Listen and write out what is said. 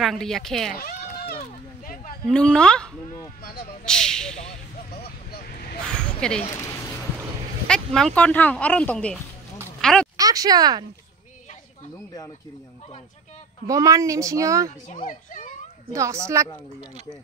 Rang riya khe. Nungno? Kere. Tek mang kon thang, oron tong de. Aro action. Nung de ano kiri yang tong. Boman ni bisingo 10 lakh. Rang riya khe.